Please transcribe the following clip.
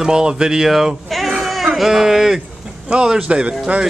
Them all a video. Hey! Hey. Oh, there's David. Hey.